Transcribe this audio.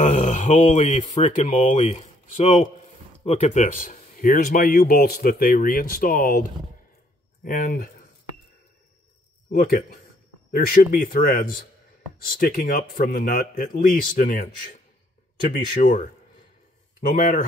Holy frickin' moly. So, look at this. Here's my U-bolts that they reinstalled. And look it. There should be threads sticking up from the nut at least an inch, to be sure. No matter